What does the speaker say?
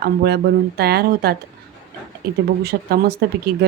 आंबोळ्या बनवून तयार होतात. इथे बघू शकता मस्तपैकी.